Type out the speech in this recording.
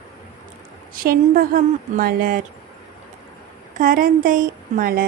செண்பகம் மலர், கரந்தை மலர்.